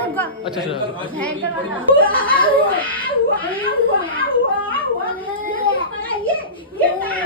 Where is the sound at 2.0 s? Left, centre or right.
Left.